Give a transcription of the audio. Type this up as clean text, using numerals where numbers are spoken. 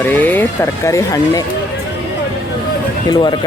ಬರೇ ತರಕಾರಿ ಹಣ್ಣೆ ಇಲ್ಲಿ. ಹೊರ್ಗಡೆ.